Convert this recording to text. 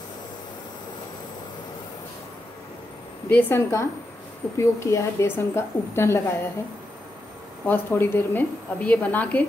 बेसन का उपयोग किया है, बेसन का उबटन लगाया है। और थोड़ी देर में अब ये बना के।